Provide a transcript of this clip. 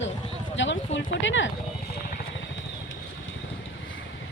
যখন ফুল ফোটে না।